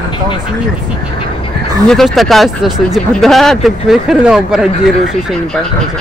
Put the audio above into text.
Там смеются. Мне тоже так кажется, что типа, да, ты хреново пародируешь, вообще не похоже.